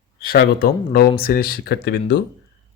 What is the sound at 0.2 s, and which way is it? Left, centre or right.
A man's voice, left.